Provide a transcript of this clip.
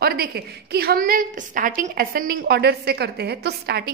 और देखें कि हमने starting ascending order से करते हैं तो स्टार्टिंग।